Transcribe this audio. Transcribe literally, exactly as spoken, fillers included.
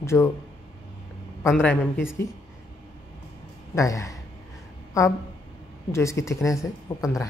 जो पंद्रह M M की इसकी डाया है। अब जो इसकी थिकनेस है वो पंद्रह।